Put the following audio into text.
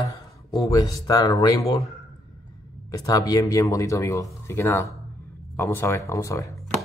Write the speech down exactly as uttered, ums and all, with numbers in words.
V-Star Rainbow, que está bien, bien bonito, amigos. Así que nada, vamos a ver, vamos a ver.